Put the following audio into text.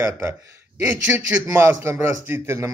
И чуть-чуть маслом растительным.